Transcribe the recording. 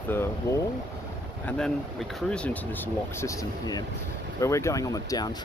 The wall, and then we cruise into this lock system here where we're going on the down.